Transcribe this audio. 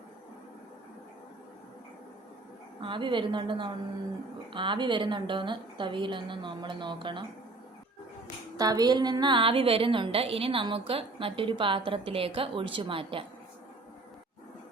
ആവി വരുന്നുണ്ടോയെന്ന് തവിയിലൊന്ന് നമ്മൾ നോക്കണം. തവിയിൽ നിന്ന് ആവി വരുന്നുണ്ട്. ഇനി നമുക്ക് മറ്റൊരു പാത്രത്തിലേക്ക് ഒഴിച്ചു മാറ്റാം.